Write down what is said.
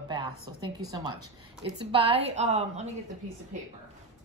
Bath. So thank you so much. It's by, let me get the piece of paper.